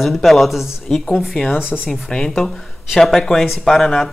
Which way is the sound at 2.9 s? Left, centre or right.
Centre.